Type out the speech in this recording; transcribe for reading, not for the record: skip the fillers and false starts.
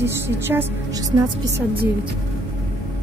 Сейчас 16:59.